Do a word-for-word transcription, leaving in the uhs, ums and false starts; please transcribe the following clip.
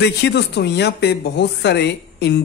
देखिए दोस्तों, यहाँ पे बहुत सारे।